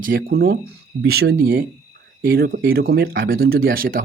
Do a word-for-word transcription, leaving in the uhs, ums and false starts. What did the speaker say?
যে কোনো বিষয় নিয়ে এইরকম এই রকমের আবেদন যদি আসে তাহলে।